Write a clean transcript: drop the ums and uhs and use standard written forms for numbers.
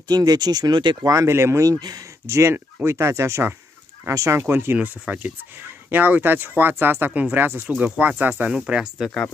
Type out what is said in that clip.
Timp de 5 minute cu ambele mâini, gen, uitați așa, așa în continuu să faceți. Ia uitați hoața asta cum vrea să sugă hoața asta, nu prea stă cap.